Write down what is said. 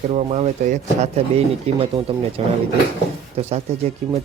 કરવામાં આવે તો એક સાથે બેયની કિંમત હું તમને જણાવી દઈશ. તો સાથે જે કિંમત.